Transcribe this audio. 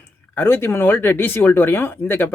63 volt DC volt வரையும் இந்த.